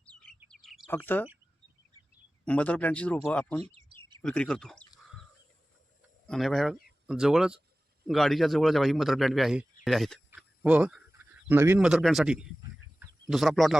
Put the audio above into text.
फक्त मदर प्लॅन्टचीच रोपं आपण विक्री करतो. आणि ह्या जवळच, गाडीच्या जवळच ही मदर प्लॅन्ट बी आहेत व नवीन मदर प्लॅन्टसाठी दुसरा प्लॉट.